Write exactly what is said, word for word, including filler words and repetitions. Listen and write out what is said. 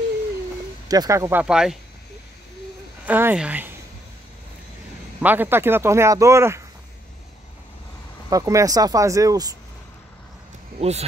Quer ficar com o papai? Ai, ai. Máquina tá aqui na torneadora para começar a fazer os, os